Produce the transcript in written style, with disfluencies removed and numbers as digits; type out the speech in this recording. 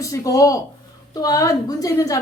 주시고 또한 문제 있는 자.